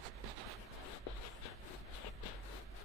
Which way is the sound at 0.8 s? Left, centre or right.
Left.